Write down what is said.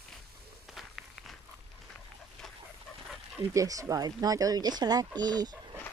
Ügyes vagy, nagyon ügyes a Lucky.